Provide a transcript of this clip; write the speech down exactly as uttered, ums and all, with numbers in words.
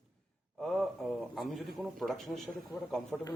আহ, আহ, আমি যদি কোনো প্রোডাকশনের সাথে খুব একটা কমফোর্টেবল।